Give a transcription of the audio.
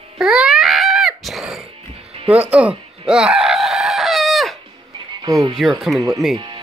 Oh, you're coming with me.